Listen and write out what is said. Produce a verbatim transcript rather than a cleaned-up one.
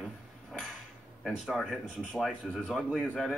And start hitting some slices. As ugly as that is.